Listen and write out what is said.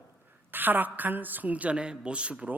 타락한 성전의 모습으로.